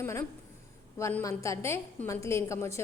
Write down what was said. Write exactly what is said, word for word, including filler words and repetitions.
మనం one month అంటే monthly income వచ్చే.